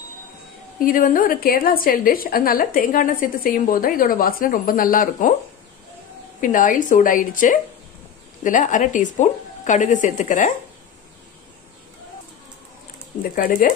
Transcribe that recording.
இது வந்து ஒரு கேரளா ஸ்டைல் டிஷ். அதனால தேங்காய் எண்ணெய் சேர்த்து செய்யும் போது தான் இதோட வாசனை ரொம்ப நல்லா இருக்கும். இந்த ஆயில் சூடாயிடுச்சு. இதில் அரை டீஸ்பூன் கடுகு சேர்த்துக்கிறேன். இந்த கடுகு.